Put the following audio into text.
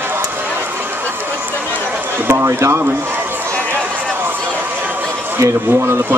Jabari Dobbins. Gain of 1 on the play.